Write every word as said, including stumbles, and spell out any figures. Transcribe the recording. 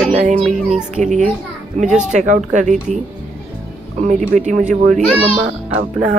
करना है मेरी नीस के लिए। तो मैं जस्ट चेकआउट कर रही थी और मेरी बेटी मुझे बोल रही है, मम्मा आप अपना।